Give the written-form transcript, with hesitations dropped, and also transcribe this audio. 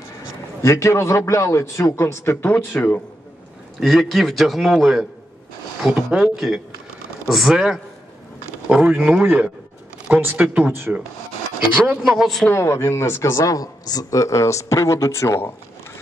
Які розробляли цю конституцію і які вдягнули футболки «Зе руйнує Конституцію». Жодного слова він не сказав з приводу цього.